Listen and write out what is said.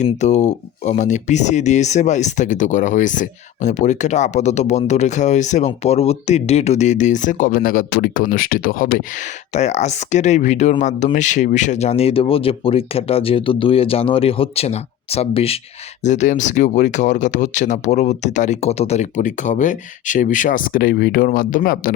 কিন্তু মানে পিছিয়ে দিয়েছে বা স্থগিত করা হয়েছে, মানে পরীক্ষাটা আপাতত বন্ধ রাখা হয়েছে এবং পরবর্তী ডেটও দিয়ে দিয়েছে কবে নাগাদ পরীক্ষা অনুষ্ঠিত হবে। তাই আজকের এই ভিডিওর মাধ্যমে সেই বিষয়ে জানিয়ে দেবো যে পরীক্ষাটা যেহেতু 2 জানুয়ারি হচ্ছে না 26, যেহেতু এমসিকিউ পরীক্ষা হওয়ার কথা হচ্ছে না, পরবর্তী তারিখ কত তারিখ পরীক্ষা হবে সেই বিষয়ে আজকের এই ভিডিওর মাধ্যমে আপনারা।